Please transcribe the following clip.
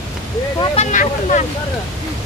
Open ಮಾಡ್ಕೊಂಡ್.